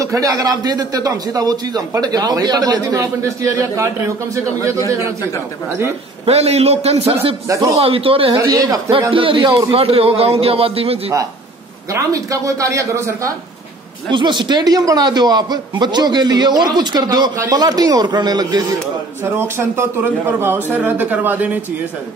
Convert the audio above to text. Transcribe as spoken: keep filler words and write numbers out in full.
खड़े अगर आप दे देते तो हम सीधा वो चीज हम पढ़ के वहीं पढ़ लेते। आप इंडस्ट्री एरिया काट रहे हो, कम से कम ये तो देखना चाहिए था। हाँ जी, पहले ही लोग कैंसर से प्रभावित हो रहे हैं जी, फैक्ट्री एरिया और काट रहे हो गाँव की आबादी में जी। हाँ। ग्राम हित का कोई कार्य करो सरकार, उसमें स्टेडियम बना दो आप बच्चों के लिए, और कुछ कर दो, प्लाटिंग और करने लग गए जी। सर ऑक्शन तो तुरंत प्रभाव से रद्द करवा देने चाहिए सर।